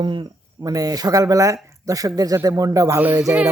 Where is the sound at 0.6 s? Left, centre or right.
Right.